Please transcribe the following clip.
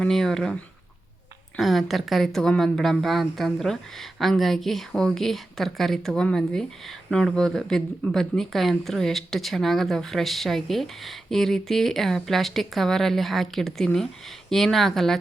ಮನೆಯವರು ತರಕಾರಿ ತೊಗೊಂಬಂದ್ಬಿಡಂಬ ಅಂತಂದರು. ಹಂಗಾಗಿ ಹೋಗಿ ತರಕಾರಿ ತೊಗೊಂಬಂದ್ವಿ. ನೋಡ್ಬೋದು, ಬದ್ನಿಕಾಯಿ ಅಂತೂ ಎಷ್ಟು ಚೆನ್ನಾಗದಾವೆ ಫ್ರೆಶ್ ಆಗಿ. ಈ ರೀತಿ ಪ್ಲಾಸ್ಟಿಕ್ ಕವರಲ್ಲಿ ಹಾಕಿಡ್ತೀನಿ, ಏನಾಗಲ್ಲ.